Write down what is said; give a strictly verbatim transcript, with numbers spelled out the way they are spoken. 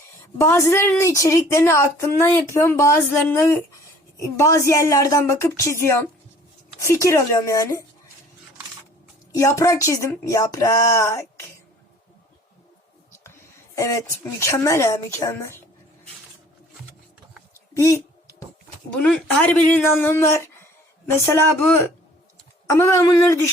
Bazılarının içeriklerini aklımdan yapıyorum. Bazılarını bazı yerlerden bakıp çiziyorum. Fikir alıyorum yani. Yaprak çizdim. Yaprak. Evet, mükemmel ya, mükemmel. Bir bunun her birinin anlamı var. Mesela bu, ama ben bunları